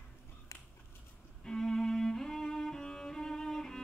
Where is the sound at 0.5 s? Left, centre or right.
Left.